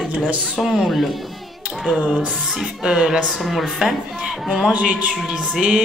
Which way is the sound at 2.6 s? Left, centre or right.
Centre.